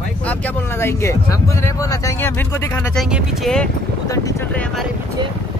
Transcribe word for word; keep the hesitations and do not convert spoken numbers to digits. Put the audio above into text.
आप क्या बोलना चाहेंगे? हम कुछ नहीं बोलना चाहेंगे, हम इनको दिखाना चाहेंगे पीछे उधर चल रहे हैं हमारे पीछे।